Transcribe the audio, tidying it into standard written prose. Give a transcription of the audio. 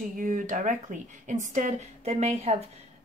you directly. Instead, they may have